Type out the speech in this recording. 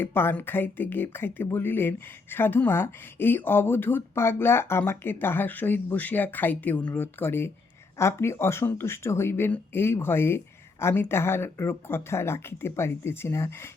পান খাইতে খাইতে বলিলেন, সাধুমা, এই অবধূত পাগলা আমাকে তাহার সহিত বসিয়া খাইতে অনুরোধ করে। আপনি অসন্তুষ্ট হইবেন এই ভয়ে আমি তাহার কথা রাখিতে পারিতেছি না।